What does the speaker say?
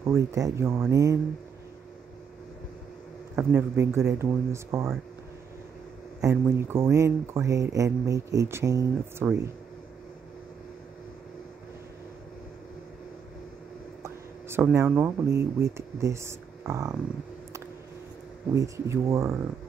Separate that yarn in. I've never been good at doing this part. And when you go in, go ahead and make a chain of 3. So now normally with this, with your